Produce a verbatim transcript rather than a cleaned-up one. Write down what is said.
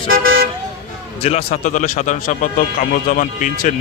জেলা ছাত্রদলের সাধারণ সম্পাদক কামরুজ্জামান প্রিন্সের।